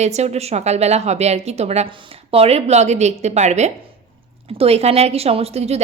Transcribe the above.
ওটা সকালবেলা হবে আর কি, তোমরা পরের ব্লগে দেখতে পারবে। তো এখানে আর কি সমস্ত কিছু।